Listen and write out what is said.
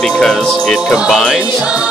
Because it combines